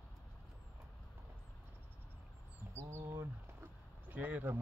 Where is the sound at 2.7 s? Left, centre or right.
Right.